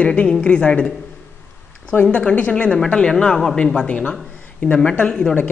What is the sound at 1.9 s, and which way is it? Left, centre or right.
Speech, left.